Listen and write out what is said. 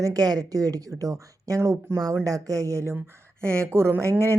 Carrot മേടിക്കും കേട്ടോ. ഞങ്ങൾ ഉപ്പുമാവ് ഉണ്ടാക്കുകയായാലും കുറുമ എങ്ങനെ.